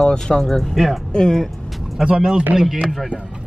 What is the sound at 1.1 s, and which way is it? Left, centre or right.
Speech, centre.